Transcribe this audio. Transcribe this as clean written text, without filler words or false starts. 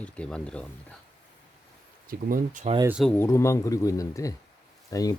이렇게 만들어 갑니다. 지금은 좌에서 우로만 그리고 있는데 나중에.